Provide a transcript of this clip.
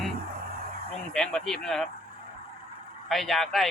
ลุงแสงประทีปนั่นแหละครับ ใครอยากได้